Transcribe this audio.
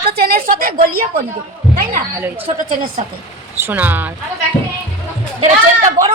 চেনের সাথে গলিয়ে পরিয়ে দেবো, তাই না? ভালোই। ছোট চেনের সাথে। সোনার। এবার চেনটা বড়।